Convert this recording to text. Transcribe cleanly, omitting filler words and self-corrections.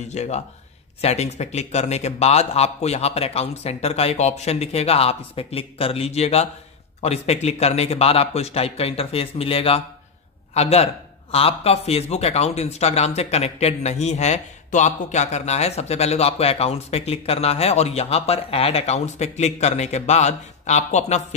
लीजिएगा। सेटिंग्स पे क्लिक करने के बाद आपको यहाँ पर अकाउंट सेंटर का एक ऑप्शन दिखेगा, आप इस पर क्लिक कर लीजिएगा और इस पर क्लिक करने के बाद आपको इस टाइप का इंटरफेस मिलेगा। अगर आपका फेसबुक अकाउंट इंस्टाग्राम से कनेक्टेड नहीं है तो आपको क्या करना है, सबसे पहले तो आपको अकाउंट्स पे क्लिक करना है और यहाँ पर ऐड अकाउंट्स पे क्लिक करने के बाद आपको अपना